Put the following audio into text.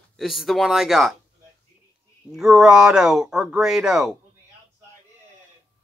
This is the one I got. Grado or Grado.